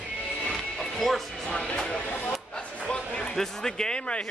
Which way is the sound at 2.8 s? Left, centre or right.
Left.